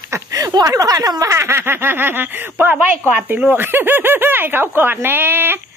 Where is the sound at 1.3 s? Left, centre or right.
Right.